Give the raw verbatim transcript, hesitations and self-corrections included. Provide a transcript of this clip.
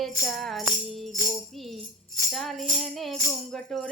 ચાલી ગોપી ચાલી એને ઘૂંઘટો.